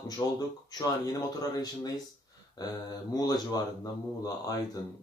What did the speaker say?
Olduk. Şu an yeni motor arayışındayız. Muğla civarında, Muğla, Aydın,